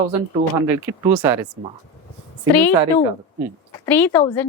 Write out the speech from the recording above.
200కి two saris మా, single sorry కాదు. 3,000.